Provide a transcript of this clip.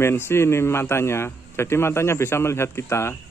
Dimensi ini matanya. Jadi matanya bisa melihat kita.